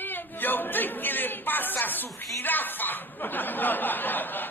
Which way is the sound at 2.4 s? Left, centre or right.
Left.